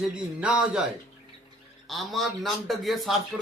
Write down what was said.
যদি না যায়, আমার নামটা গিয়ে সার্চ।